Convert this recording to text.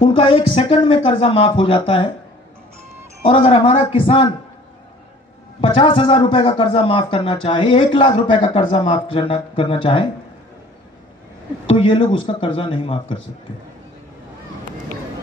उनका एक सेकंड में कर्जा माफ हो जाता है। और अगर हमारा किसान 50,000 रुपए का कर्जा माफ करना चाहे, 1 लाख रुपए का कर्जा माफ करना चाहे, तो ये लोग उसका कर्जा नहीं माफ कर सकते।